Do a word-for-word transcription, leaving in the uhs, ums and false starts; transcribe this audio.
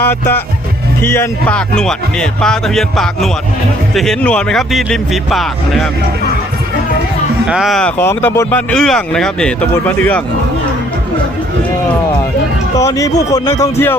ตะเพียนปากหนวดนี่ปลาตะเพียนปากหนวด จะเห็นหนวดไหมครับที่ริมฝีปากนะครับ อ่าของตำบลบ้านเอื้องนะครับนี่ตำบลบ้านเอื้อง อ่าตอนนี้ผู้คนนักท่องเที่ยว